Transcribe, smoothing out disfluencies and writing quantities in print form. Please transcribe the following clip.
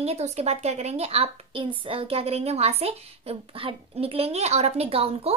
तो उसके बाद क्या करेंगे आप क्या करेंगे, वहां से निकलेंगे और अपने गाउन को।